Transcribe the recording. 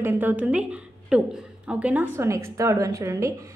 ఎంత అవుతుంది? 2. ఓకేనా? So next third one చూడండి.